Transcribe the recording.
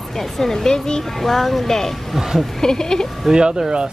It's been a busy, long day. The other